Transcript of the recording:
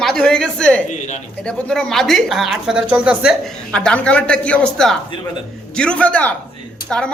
মাদি হয়ে গেছে। এটা বন্ধুরা মাদি, হ্যাঁ, 8 ফেদার চলতেছে। আর ডান কালারটা কি অবস্থা? Zero feather. তার।